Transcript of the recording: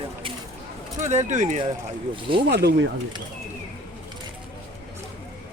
တွေ့လဲတွေ့နေရတဲ့ဟာကြီးကိုဘလို့မှလုံးမရဘူး။